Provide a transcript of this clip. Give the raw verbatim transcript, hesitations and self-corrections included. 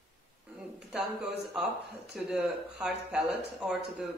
The tongue goes up to the hard palate or to the